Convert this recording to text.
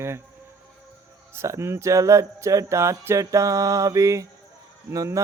సంచలచ్చటాచ్చటావి. నున్న.